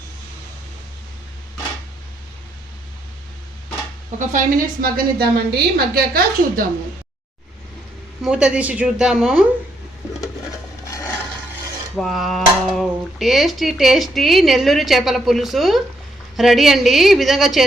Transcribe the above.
ఒక 5 మినిట్స్ మగ్గనిద్దామండి. మగ్గాక చూద్దాము. మూత తీసి చూద్దాము. Wow, tasty tasty Nellore చేపల పులుసు రెడీ అండి. ఈ విధంగా.